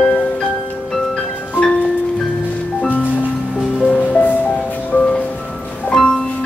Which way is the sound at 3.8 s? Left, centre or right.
Left.